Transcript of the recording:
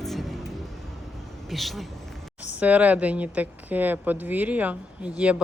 Пішли. Всередині таке подвір'я є.